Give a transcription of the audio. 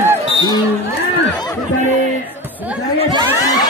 Iya, kembali.